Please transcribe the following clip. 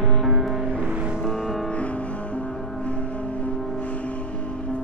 (no speech)